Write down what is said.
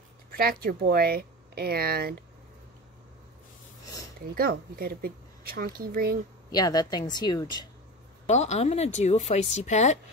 To protect your boy, and there you go. You get a big chunky ring. Yeah, that thing's huge. Well, I'm going to do a Feisty Pet.